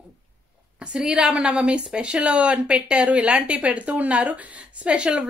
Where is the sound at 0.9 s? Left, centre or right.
Right.